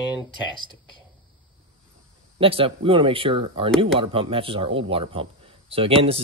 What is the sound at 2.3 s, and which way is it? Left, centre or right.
Speech, centre.